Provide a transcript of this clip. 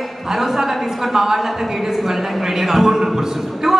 భరోసాగా తీసుకొని మా వాళ్ళంతా థియేటర్స్కి వెళ్ళడానికి రెడీగా? 200%. టూ.